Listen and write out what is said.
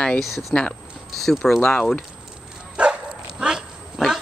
Nice. It's not super loud. Like